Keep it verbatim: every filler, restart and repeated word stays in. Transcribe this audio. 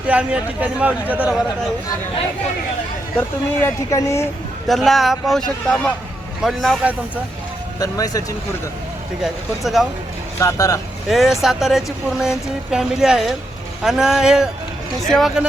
ते आम्ही या ठिकाणी माऊलीच्या दरबारात आहे. तर तुम्ही या ठिकाणी त्यांना पाहू शकता. मा- माऊली, नाव काय तुमचं? तन्मय सचिन खुर्द. ठीक आहे. कोणचं गाव? सातारा. हे साताऱ्याची पूर्ण यांची फॅमिली आहे आणि हे सेवा करण्या.